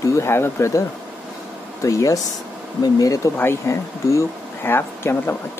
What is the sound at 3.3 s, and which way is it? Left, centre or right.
Speech, left.